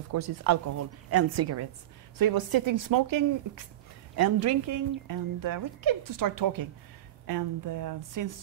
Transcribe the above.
Of course, is alcohol and cigarettes. So he was sitting smoking and drinking, and we came to start talking. And since